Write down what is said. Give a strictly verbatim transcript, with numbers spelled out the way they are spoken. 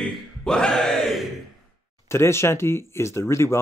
Wahey! Today's shanty is the really well